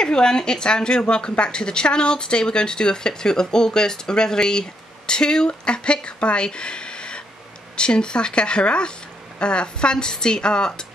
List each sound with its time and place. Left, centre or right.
0.0 s a woman's voice: centre